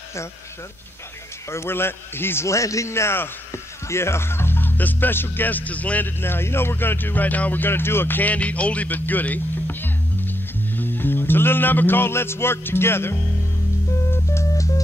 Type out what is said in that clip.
Yeah, shut up. He's landing now. Yeah. The special guest has landed now. You know what we're going to do right now? We're going to do a candy oldie but goodie. It's a little number called Let's Work Together.